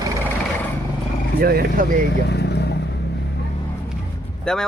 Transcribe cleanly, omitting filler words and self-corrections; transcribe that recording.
જો હેઠો બેહી ગયો. તમે.